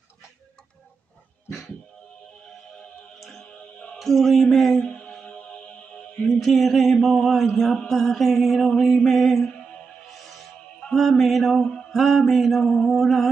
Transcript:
Dorime, diremo, Ameno, ameno,.